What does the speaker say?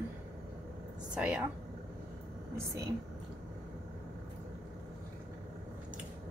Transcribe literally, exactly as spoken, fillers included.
So yeah, let me see.